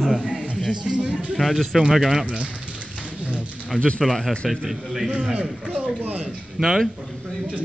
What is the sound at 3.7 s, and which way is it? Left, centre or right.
Speech, right.